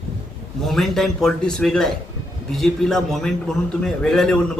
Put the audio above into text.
Moment and politics वेगळं आहे. बीजेपीला moment म्हणून तुम्ही वेगळ्या लेवलनं.